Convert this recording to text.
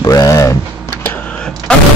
Bread.